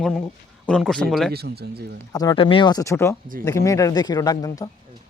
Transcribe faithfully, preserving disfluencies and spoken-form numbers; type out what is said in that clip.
গ্রহণ করছেন বলে। ঠিকই শুনছেন, জি ভাই। আপনার একটা মেয়েও আছে ছোট, জি। দেখি মেয়েটার দেখি, একটু ডাক দেন তো।